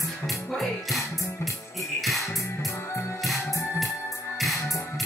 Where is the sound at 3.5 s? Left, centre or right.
Left.